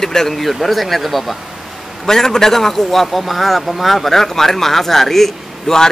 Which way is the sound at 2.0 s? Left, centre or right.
Centre.